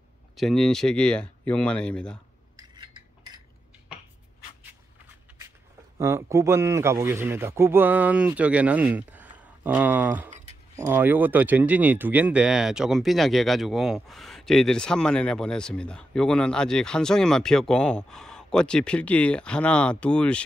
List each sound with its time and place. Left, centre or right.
0.4 s speech: centre
2.5 s cutlery: centre
5.9 s a man's voice: centre